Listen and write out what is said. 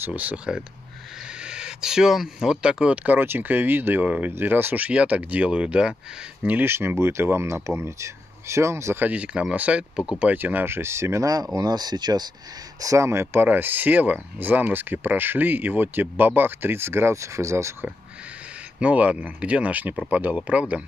Высыхает. Все, вот такое вот коротенькое видео. И раз уж я так делаю, да, не лишним будет и вам напомнить. Все, заходите к нам на сайт, покупайте наши семена. У нас сейчас самая пора сева, заморозки прошли, и вот тебе бабах, 30 градусов и засуха. Ну ладно, где наш не пропадала, правда?